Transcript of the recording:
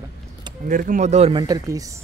அங்கே இருக்கும்போது தான் ஒரு மென்டல் பீஸ்.